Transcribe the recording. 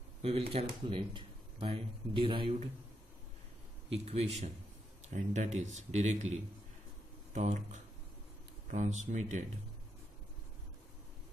We will calculate by derived equation, and that is directly torque transmitted.